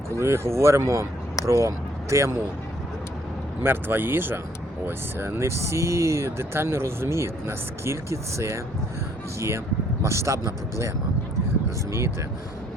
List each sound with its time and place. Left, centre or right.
0.2 s speech: right
3.6 s speech: right
10.0 s speech: right